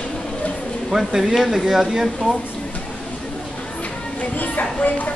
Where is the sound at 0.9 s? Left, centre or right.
Centre.